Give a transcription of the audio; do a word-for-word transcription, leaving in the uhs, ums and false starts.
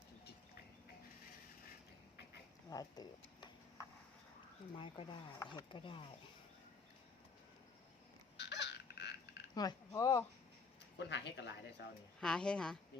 หลายเติบ หน่อไม้ก็ได้ เห็ดก็ได้ โอ้ย โอ้ คนหาเห็ดกะหลายได้เช้านี้ หาเห็ดหา